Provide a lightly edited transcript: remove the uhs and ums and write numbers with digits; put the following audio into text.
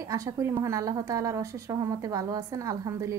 আশা করি মহান আল্লাহ তাআলার অশেষ রহমতে ভালো আছেন। আলহামদুলিল্লাহ।